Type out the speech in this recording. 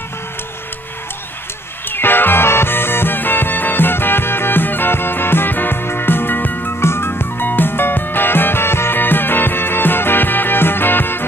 (no speech)